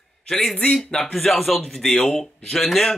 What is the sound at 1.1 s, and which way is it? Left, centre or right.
Speech, centre.